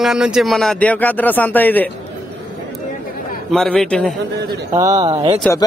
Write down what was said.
నుంచి మన దేవకద్ర సంత ఇది. మరి వీటిని ఏ చెప్పే.